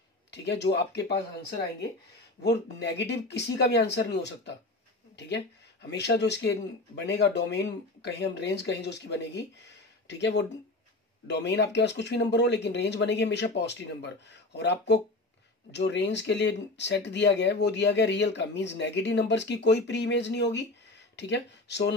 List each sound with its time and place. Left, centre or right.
0.3 s speech: left
2.4 s speech: left